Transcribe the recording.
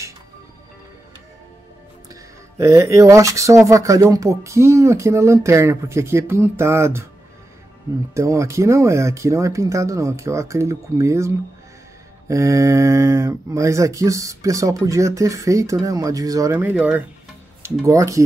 Eu acho que só avacalhou um pouquinho aqui na lanterna, porque aqui é pintado. Então aqui não é pintado não, aqui é o acrílico mesmo. Mas aqui o pessoal podia ter feito, né, uma divisória melhor. Igual aqui.